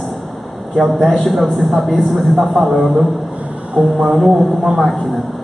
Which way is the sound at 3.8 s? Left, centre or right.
Centre.